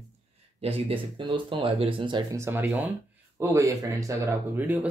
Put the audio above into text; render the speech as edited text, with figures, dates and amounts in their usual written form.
जैसे कि देख सकते हैं दोस्तों, वाइब्रेशन सेटिंग्स हमारी ऑन हो गई है। फ्रेंड्स, अगर आपको वीडियो